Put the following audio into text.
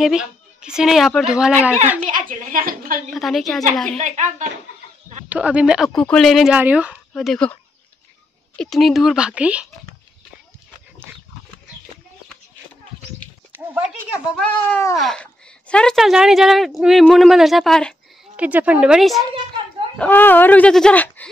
ये भी किसी ने यहाँ पर धुआं लगा रखा, पता नहीं क्या जला रहे हैं। तो अभी मैं अक्कू को लेने जा रही हूँ। वो देखो इतनी दूर भाग गई। सर चल जाने जरा मुन मदरसा पार के जफंड बनी। ओ रुक जा तू जरा।